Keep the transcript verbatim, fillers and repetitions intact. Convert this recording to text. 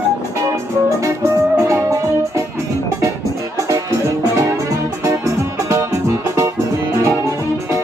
(no speech)